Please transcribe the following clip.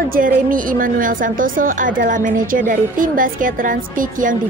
Jeremy Immanuel Santoso adalah manajer dari tim basket Rans PIK yang